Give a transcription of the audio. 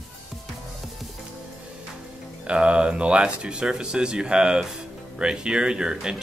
In the last two surfaces, you have right here your